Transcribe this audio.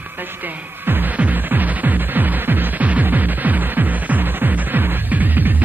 Let's dance.